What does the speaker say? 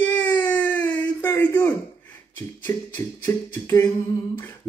Yay! Very good. Chick, chick, chick, chick, chicken.